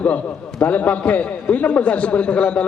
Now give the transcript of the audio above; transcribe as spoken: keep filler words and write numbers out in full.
দলের পক্ষে দুই নম্বর জার্সি পরিহিত খেলা দল।